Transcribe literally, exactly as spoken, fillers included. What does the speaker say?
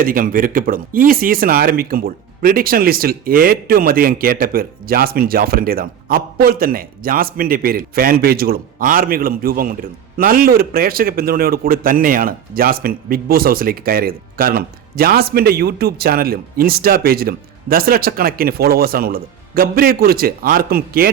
അധികം വെറുക്കപ്പെടുന്നു. ഈ സീസൺ ആരംഭിക്കുമ്പോൾ പ്രിഡിക്ഷൻ ലിസ്റ്റിൽ ഏറ്റവും അധികം കേട്ട പേർ ജാസ്മിൻ ജാഫറിന്റേതാണ്. അപ്പോൾ തന്നെ ജാസ്മിന്റെ പേരിൽ ഫാൻ പേജുകളും ആർമികളും രൂപം കൊണ്ടിരുന്നു. നല്ലൊരു പ്രേക്ഷക പിന്തുണയോട് കൂടി തന്നെയാണ് Jasmine big boss ഹൗസിലേക്ക് കയറിയത്. കാരണം ജാസ്മിന്റെ യൂട്യൂബ് ചാനലിലും ഇൻസ്റ്റാ പേജിലും ദശലക്ഷക്കണക്കിന് ഫോളോവേഴ്സാണുള്ളത്. ഗബ്രിയെക്കുറിച്ച് ആർക്കും.